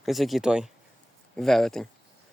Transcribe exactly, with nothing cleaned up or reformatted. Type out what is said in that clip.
Ось який той велетень.